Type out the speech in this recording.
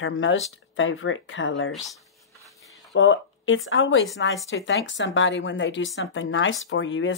Her most favorite colors. Well, it's always nice to thank somebody when they do something nice for you,